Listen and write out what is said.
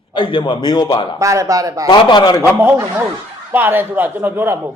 အဲ့ဒီထဲမှာမင်းရောပါလား။ ပါတယ်ပါတယ်ပါတယ်။ ဘာပါတာလဲ။ ငါမဟုတ်ဘူးမဟုတ်ဘူးပါတယ်ဆိုတာကျွန်တော်ပြောတာမဟုတ်။